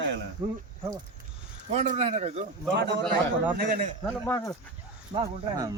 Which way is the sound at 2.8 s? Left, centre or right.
Right.